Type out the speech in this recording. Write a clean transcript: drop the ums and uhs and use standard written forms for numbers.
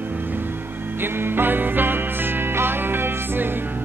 In my thoughts I have seen.